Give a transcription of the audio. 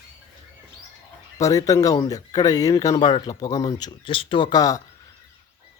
విపరీతంగా ఉంది. ఎక్కడ ఏమి కనబడట్ల, పొగమంచు. జస్ట్ ఒక.